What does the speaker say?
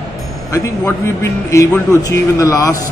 I think what we've been able to achieve in the last